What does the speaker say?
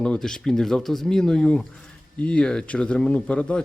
Встановити шпіндель з автозміною і через ременну передачу.